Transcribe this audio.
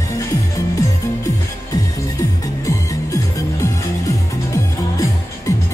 (no speech)